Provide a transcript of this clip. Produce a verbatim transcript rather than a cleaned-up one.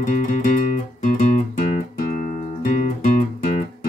(no speech)